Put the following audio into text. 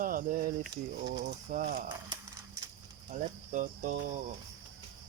Deliciosa. เมล็ดโตโต。